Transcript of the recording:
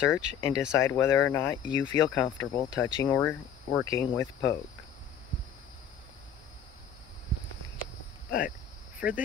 Search and decide whether or not you feel comfortable touching or working with Poke. But for this